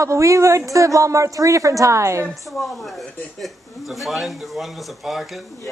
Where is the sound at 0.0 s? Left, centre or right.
Right.